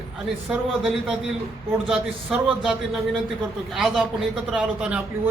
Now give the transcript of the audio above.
आणि सर्व दलितातील पोट जाती, सर्वच जातींना विनंती करतो की आज आपण एकत्र आलो आणि आपली.